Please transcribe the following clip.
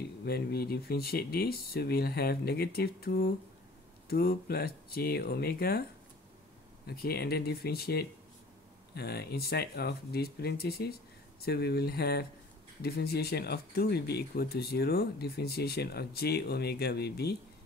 When we differentiate this, so we'll have negative 2, 2 plus j omega, okay, and then differentiate inside of this parenthesis. So we will have differentiation of 2 will be equal to 0, differentiation of j omega will be